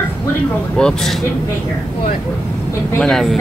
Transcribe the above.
Wooden roller Whoops. coaster, Invader. What? Might not even.